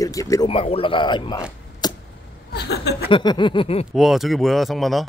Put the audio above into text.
이렇게 위로 막 올라가 임마. 와, 저게 뭐야 상만아?